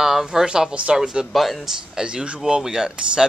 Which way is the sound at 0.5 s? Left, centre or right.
Centre.